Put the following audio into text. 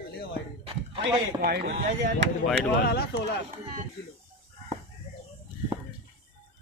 Wide ball.